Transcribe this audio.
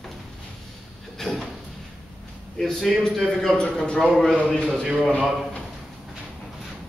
It seems difficult to control whether these are zero or not.